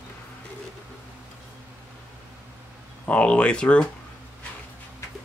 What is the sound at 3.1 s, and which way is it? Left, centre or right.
Speech, left.